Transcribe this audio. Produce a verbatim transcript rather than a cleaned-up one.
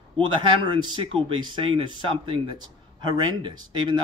Will the hammer and sickle be seen as something that's horrendous, even though